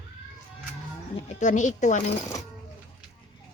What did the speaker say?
เนี่ยไอตัวนี้อีกตัวหนึ่ง